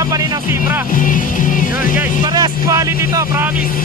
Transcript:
Company ng Zebra. Yun guys, parehas quality to, promise.